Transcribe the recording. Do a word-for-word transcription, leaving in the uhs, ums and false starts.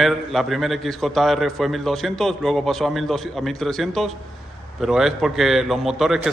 La primera X J R fue mil doscientos, luego pasó a mil doscientos, a mil trescientos, pero es porque los motores que